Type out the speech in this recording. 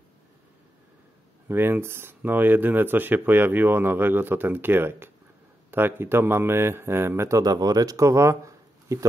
Więc no jedyne co się pojawiło nowego to ten kiełek. Tak, i to mamy metoda woreczkowa i to.